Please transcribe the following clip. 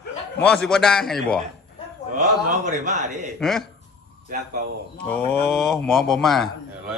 หมอสิบ่ด่าให้บ่ เออหมอบ่ได้มาดิ ฮะ รักเป่า โอ้หมอบ่มา เออ